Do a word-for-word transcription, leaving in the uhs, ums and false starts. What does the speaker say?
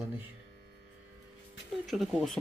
Ну, нічого такого.